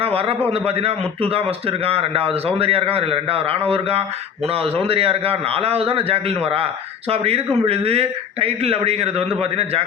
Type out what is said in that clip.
வர்றப்ப வந்து பார்த்தீங்கன்னா முத்து தான் ஃபஸ்ட்டு இருக்கான், ரெண்டாவது சௌந்தர்யா இருக்கான், இல்லை ரெண்டாவது ராணவ இருக்கான், மூணாவது சௌந்தர்யா இருக்கான், நாலாவது தானே ஜாக்லின் வரா. ஸோ அப்படி இருக்கும் பொழுது டைட்டில் அப்படிங்கிறது வந்து பார்த்தீங்கன்னா.